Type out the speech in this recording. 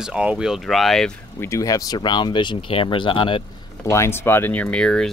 All-wheel drive. We do have surround vision cameras on it, blind spot in your mirrors.